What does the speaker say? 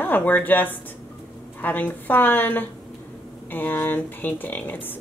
We're just having fun and painting. It's